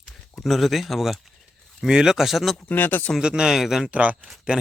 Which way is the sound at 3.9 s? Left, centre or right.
Right.